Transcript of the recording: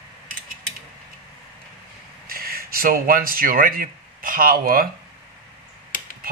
So once you already power